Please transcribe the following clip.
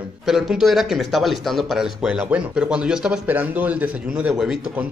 Pero el punto era que me estaba alistando para la escuela. Bueno, pero cuando yo estaba esperando el desayuno de huevito con